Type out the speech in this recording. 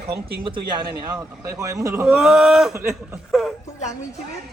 ของจริงวัตถุอย่างเนี่ย เอาค่อยๆ มือลงเร็ว ทุกอย่างมีชีวิต